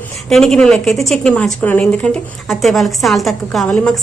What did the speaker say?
రెండు గిన్నెలకైతే చట్నీ మార్చుకున్నాను. ఎందుకంటే అత్తయ్య వాళ్ళకి సాల్ట్ తక్కువ కావాలి, మాకు.